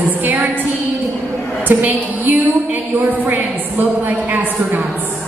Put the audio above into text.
Is guaranteed to make you and your friends look like astronauts.